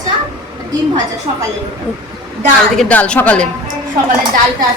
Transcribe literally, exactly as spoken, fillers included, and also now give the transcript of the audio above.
ডিম ভাজা সকালে, ডাল। এদিকে ডাল সকালে। সকালের ডালটা।